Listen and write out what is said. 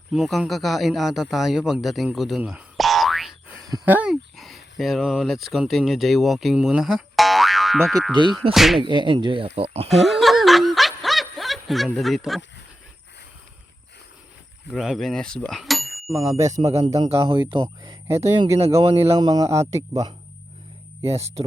Mukhang kakain ata tayo pagdating ko dun ah. Pero let's continue jaywalking muna ha. Bakit Jay? Kasi nag-e-enjoy ako. Ang ganda dito. Grabe nes ba. Mga best, magandang kahoy ito. Ito yung ginagawa nilang mga attic ba? Yes, true.